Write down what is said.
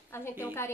A gente tem um carinho.